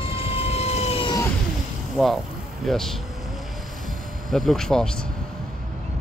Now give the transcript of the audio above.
Wow, yes, that looks fast.